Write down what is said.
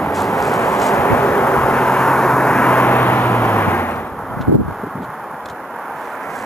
(no speech)